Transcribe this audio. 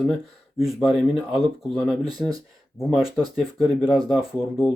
Üst baremini alıp kullanabilirsiniz. Bu maçta Steph Curry biraz daha formda.